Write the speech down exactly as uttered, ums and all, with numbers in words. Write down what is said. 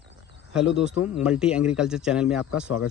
Hello दोस्तों, multi agriculture channel में आपका स्वागत।